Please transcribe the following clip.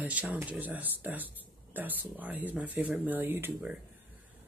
His challenges. That's why he's my favorite male YouTuber.